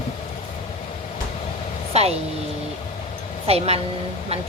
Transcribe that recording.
ใส่มัน